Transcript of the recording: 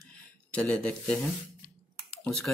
चलिए देखते हैं उसका।